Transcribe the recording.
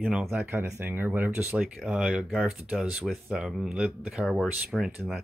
You know, that kind of thing or whatever, just like Garth does with the Car Wars Sprint and that.